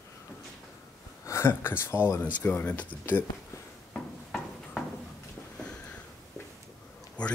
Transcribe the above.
Because Fallen is going into the dip. Where do